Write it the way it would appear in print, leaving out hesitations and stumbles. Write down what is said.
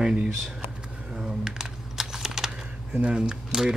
90s. And then later.